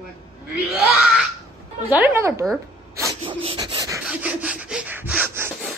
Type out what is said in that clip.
Was that another burp?